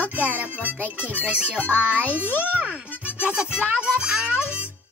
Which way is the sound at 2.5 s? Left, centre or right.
Right.